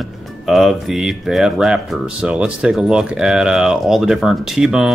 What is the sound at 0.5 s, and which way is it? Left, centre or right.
Speech, centre.